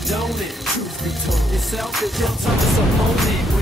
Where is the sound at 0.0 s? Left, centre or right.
Centre.